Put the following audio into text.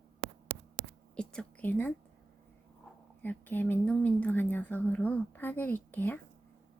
이쪽 귀는 이렇게 민둥민둥한 녀석으로 파드릴게요.